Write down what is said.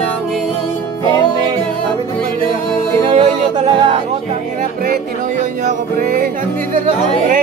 Hindi. Tinuyo niyo talaga ako. Tangina, pre. Tinuyo niyo ako, pre. Nandito na kami. Pre.